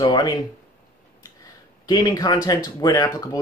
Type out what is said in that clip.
So, I mean, gaming content when applicable,